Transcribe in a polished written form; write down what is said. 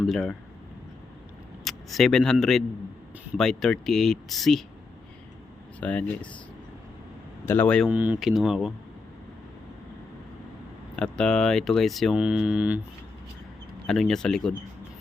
Tumbler. 700 by 38C. So ayan guys. Dalawa yung kinuha ko. At ito guys yung ano niya sa likod.